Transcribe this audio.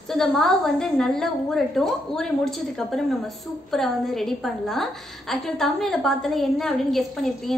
So இந்த மாவு வந்து நல்லா ஊறட்டும். ஊறி முடிச்சதுக்கப்புறம் நம்ம சூப்பராக வந்து ரெடி பண்ணலாம். ஆக்சுவலாக தமிழில் பார்த்தாலே என்ன அப்படின்னு கெஸ் பண்ணியிருப்பீங்க.